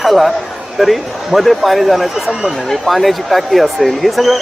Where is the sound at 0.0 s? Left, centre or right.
Centre.